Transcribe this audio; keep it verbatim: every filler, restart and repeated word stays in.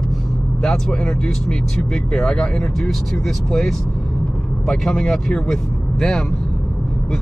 That's what introduced me to Big Bear. I got introduced to this place by coming up here with them, with